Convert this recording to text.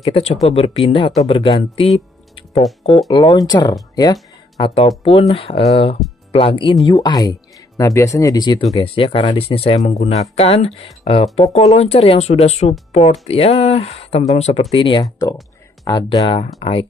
Kita coba berpindah atau berganti Poco Launcher ya, ataupun plugin UI. Nah, biasanya di situ guys ya, karena di sini saya menggunakan Poco Launcher yang sudah support ya teman-teman seperti ini ya. Tuh, ada.